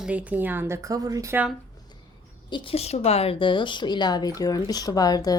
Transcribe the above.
Zeytinyağında kavuracağım. 2 su bardağı su ilave ediyorum. 1 su bardağı.